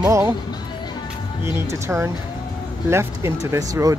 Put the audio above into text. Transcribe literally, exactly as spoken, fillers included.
Mall, you need to turn left into this road.